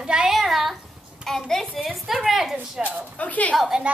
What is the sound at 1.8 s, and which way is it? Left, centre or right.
Speech, centre.